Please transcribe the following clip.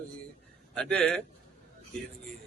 అంటే దీనికి.